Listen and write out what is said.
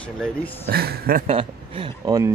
Ladies. Und